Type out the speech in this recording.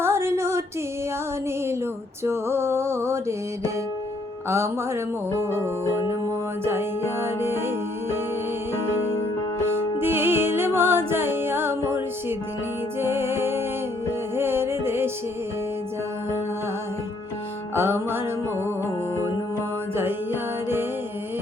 লুটিয়া নিল চোরে রে, আমার মন মজাইয়া রে। দিল মজাইয়া মুর্শিদ নিজের দেশে যায়, আমার মন মজাইয়া রে।